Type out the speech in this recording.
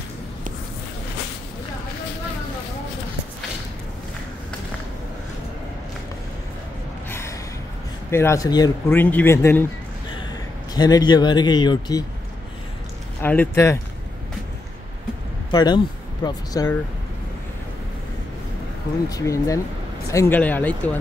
பேராசிரியர் குறிஞ்சிவேந்தனின் கனடிய வருகையொட்டி அடுத்த படம் ப்ரொஃபஸர் குறிஞ்சிவேந்தன் எங்களை அழைத்து.